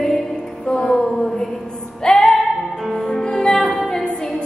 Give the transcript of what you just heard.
For his bed, nothing seems.